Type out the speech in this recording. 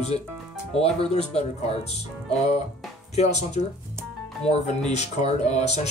Use it. However, there's better cards. Chaos Hunter, more of a niche card.